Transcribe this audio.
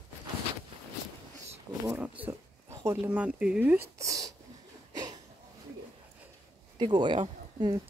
Så håller man ut. Det går, ja. Mm.